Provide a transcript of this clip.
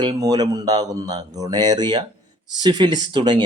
മൂലമുണ്ടാകുന്ന gonorrhoea, syphilis തുടങ്ങിയ.